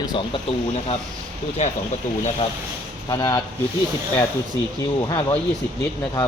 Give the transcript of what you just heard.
2 ประตูนะครับ ตู้แช่ 2 ประตูนะครับ ขนาดอยู่ที่ 18.4 คิว 520 ลิตรนะครับ